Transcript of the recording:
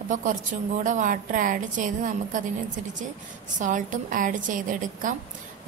അപ്പോൾ കുറച്ചും കൂടെ വാട്ടർ ആഡ് ചെയ്ത് നമുക്കതിനനുസരിച്ച് സോൾട്ടും ആഡ് ചെയ്തെടുക്കാം.